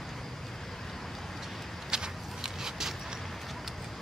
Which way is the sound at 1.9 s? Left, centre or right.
Centre.